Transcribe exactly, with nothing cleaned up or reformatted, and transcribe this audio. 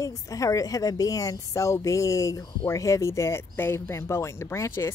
Haven't been so big or heavy that they've been bowing the branches.